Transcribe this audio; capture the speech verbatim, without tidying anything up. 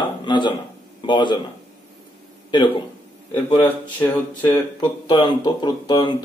না জানা বা অজানা, এরকম। এরপরে আসছে হচ্ছে প্রত্যয়ান্ত। প্রত্যয়ন্ত।